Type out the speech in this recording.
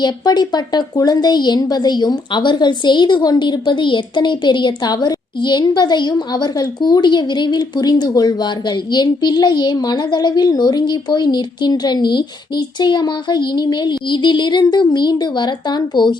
எப்படிப்பட்ட குழந்தை என்பதையும் அவர்கள் செய்து கொண்டிருப்பது எத்தனை பெரிய தவறு என்பதையும் அவர்கள் கூடிய விரைவில் புரிந்து கொள்வார்கள். என் பிள்ளையே, மனதளவில் நொறுங்கி போய் நிற்கின்ற நீ நிச்சயமாக இனிமேல் இதிலிருந்து மீண்டு வரத்தான் போகிறாய்.